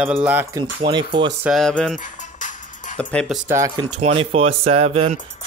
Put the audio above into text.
Never locking 24/7. The paper stacking 24/7.